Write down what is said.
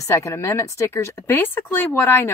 Second Amendment stickers. Basically what I